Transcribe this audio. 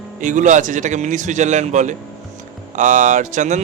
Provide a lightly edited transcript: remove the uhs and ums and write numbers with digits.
এগুলো আছে, যেটাকে মিনি সুইজারল্যান্ড বলে। আর চন্দন।